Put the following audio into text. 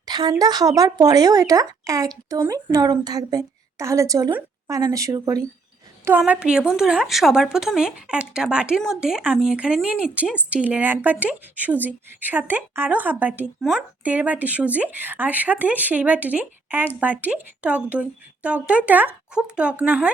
ঠান্ডা হবার পরেও এটা একদমই নরম থাকবে। তাহলে চলুন বানানো শুরু করি। তো আমার প্রিয় বন্ধুরা, সবার প্রথমে একটা বাটির মধ্যে আমি এখানে নিয়ে নিচ্ছি স্টিলের এক বাটি সুজি, সাথে আরও হাফ বাটি, মোট 1.5 বাটি সুজি, আর সাথে সেই বাটিরই এক বাটি টক দই। টক দইটা খুব টক না হয়।